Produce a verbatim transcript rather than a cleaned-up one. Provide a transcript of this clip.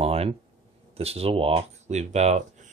Line. This is a walk. Leave about